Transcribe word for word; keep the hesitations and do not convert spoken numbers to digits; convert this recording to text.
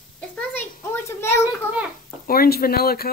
It smells like orange milk. Orange vanilla Coke.